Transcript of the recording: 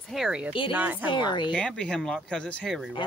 It's hairy. It's not hemlock. Hairy. Can't be hemlock because it's hairy, right?